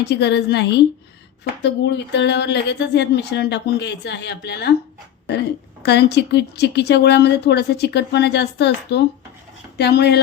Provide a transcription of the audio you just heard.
गरज नाही, फक्त गूळ वितळल्यावर लगेचच ह्यात मिश्रण टाकून घ्यायचं आहे आपल्याला, कारण चिक्कीच्या गुळामध्ये थोडासा चिकटपणा जास्त असतो, त्यामुळे ह्याला.